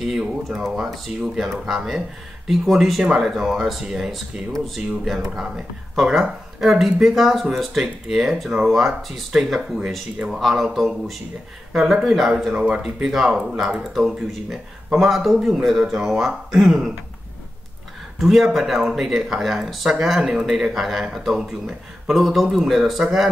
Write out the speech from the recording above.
ကိုကျွန်တော်က0ပြန်လုပ်ထားမယ်။ဒီ condition မှာလည်းကျွန်တော် SCI scale ကို0ပြန်လုပ်ထားမယ်ဟုတ်ပြီနော်။အဲ့တော့ဒီ bigger ဆိုတဲ့ state ရဲ့ကျွန်တော်တို့ကဒီ state နှစ်ခုပဲရှိတယ်ပေါ့။အားလုံး၃ခုရှိတယ်။အဲ့တော့လက်တွေ့လာပြီးကျွန်တော်တို့ကဒီ bigger ကိုလာပြီးအသုံးပြုကြည့်မယ်။ဘာမှအသုံးပြုမလဲဆိုတော့ကျွန်တော်ကဒုတိယ button ကိုနှိပ်တဲ့အခါကျရင် second အနေကိုနှိပ်တဲ့အခါကျရင်အသုံးပြုမယ်။ဘယ်လိုအသုံးပြုမလဲဆိုတော့ second